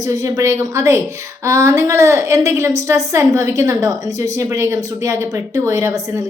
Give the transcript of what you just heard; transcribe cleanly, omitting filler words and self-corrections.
ചോദിച്ചപ്പോഴേക്കും അതെ, നിങ്ങൾ എന്തെങ്കിലും സ്ട്രെസ് അനുഭവിക്കുന്നുണ്ടോ എന്ന് ചോദിച്ചപ്പോഴേക്കും ശ്രുതി ആകെ പെട്ടുപോയൊരവസ്ഥ.